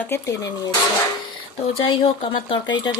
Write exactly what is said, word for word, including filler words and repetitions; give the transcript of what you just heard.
টেনে নিয়েছে। তো যাই হোক, আমার তরকারিটা।